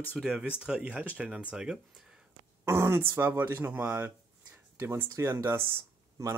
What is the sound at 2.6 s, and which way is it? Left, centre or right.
Speech, right.